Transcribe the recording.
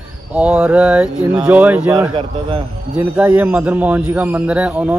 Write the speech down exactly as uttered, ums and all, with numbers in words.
और इन जो जिन, करता था। जिनका ये मदन मोहन जी का मंदिर है, उन्होंने।